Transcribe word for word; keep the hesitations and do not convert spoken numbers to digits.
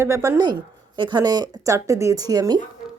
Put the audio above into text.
ব্যাপার নেই। এখানে চারটে দিয়েছি আমি।